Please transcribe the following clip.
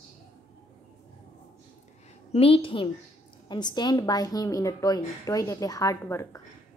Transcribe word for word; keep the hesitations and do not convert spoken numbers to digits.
Meet him and stand by him in a toil. Toil એટલે hard work.